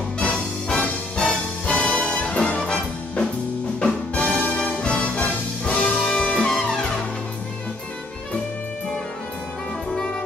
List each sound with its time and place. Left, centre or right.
0.2 s music: centre
5.8 s music: centre